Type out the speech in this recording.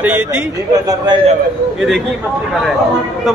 चाहिए थी। ये देखिए मस्ती कर रहे हैं। तो।